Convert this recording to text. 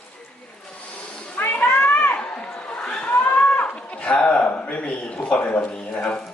ถ้าไม่มีทุกคนในวันนี้นะครับ